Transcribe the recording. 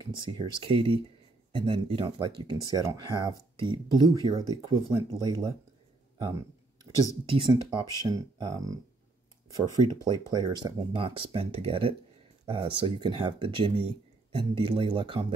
Can see here's Katie. And then, you know, like you can see, I don't have the blue hero, the equivalent Layla, which is a decent option for free-to-play players that will not spend to get it. So you can have the Djimmi and the Layla